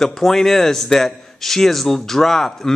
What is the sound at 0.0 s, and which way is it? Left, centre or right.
A man's voice, centre.